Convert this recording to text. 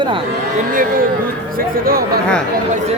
না, এমনি একটু দুধ শিখছে তো বা হ্যাঁ। কম পাইছে।